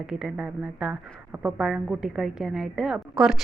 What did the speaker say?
ആക്കിയിട്ടുണ്ടായിരുന്നു കേട്ടോ. അപ്പോൾ പഴം കൂട്ടി കഴിക്കാനായിട്ട് കുറച്ച്.